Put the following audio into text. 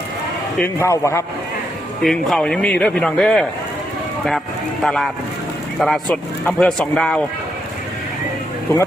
อึ่งเผาปะครับ อึ่งเผายังมีเด้อพี่น้องเด้อ นะครับ ตลาดสดอำเภอสองดาว ถุงละ